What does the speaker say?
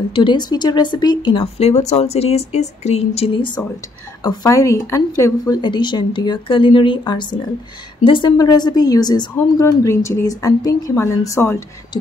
Today's featured recipe in our flavored salt series is green chili salt, a fiery and flavorful addition to your culinary arsenal. This simple recipe uses homegrown green chilies and pink Himalayan salt to